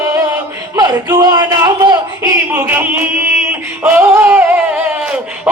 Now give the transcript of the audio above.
മറക്കുവാനാമോ ഈ മുഖം? ഓ.